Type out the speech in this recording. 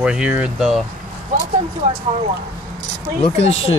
We're here at the... Welcome to our car wash. Please Look at this shit.